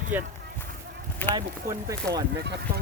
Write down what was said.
เอียด รายบุคคลไปก่อนนะครับ